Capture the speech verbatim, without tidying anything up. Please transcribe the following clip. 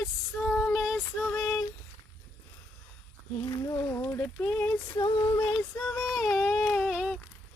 பேசும் இயேசுவே, என்னோடு பேசும் இயேசுவே.